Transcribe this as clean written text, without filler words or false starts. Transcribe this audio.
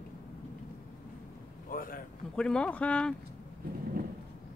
Morgen. Goedemorgen.